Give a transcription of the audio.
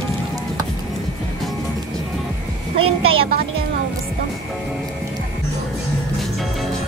Ayun kaya, baka di ka na maubos to.